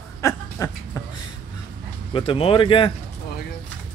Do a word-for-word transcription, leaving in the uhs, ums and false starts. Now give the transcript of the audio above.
Guten Morgen. Morgen.